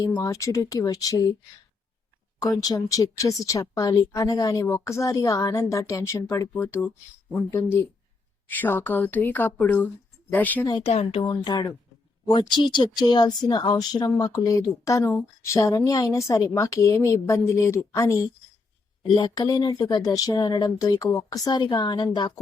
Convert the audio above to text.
మార్చురికి వచ్చి కొంచెం చెక్ చేసి చెప్పాలి అనగానే ఒక్కసారిగా ఆనంద టెన్షన్ పడిపోతూ ఉంటుంది, షాక్ అవుతూ. ఇక అప్పుడు దర్శన్ అయితే అంటూ ఉంటాడు, వచ్చి చెక్ చేయాల్సిన అవసరం మాకు లేదు, తను శరణ్య అయినా సరే మాకు ఏమి ఇబ్బంది లేదు అని లెక్కలేనట్టుగా దర్శన్ అనడంతో ఇక ఒక్కసారిగా ఆనంద.